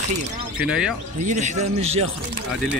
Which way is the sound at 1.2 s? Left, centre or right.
Right.